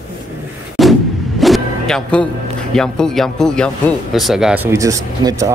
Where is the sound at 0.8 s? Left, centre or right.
Centre.